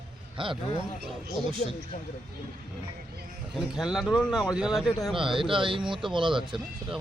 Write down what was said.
হ্যাঁ, ড্রোন অবশ্যই। এখন খেলনা ড্রোন না অরিজিনাল আছে এটা? না, এটা এই মুহূর্তে বলা যাচ্ছে না, সেটা।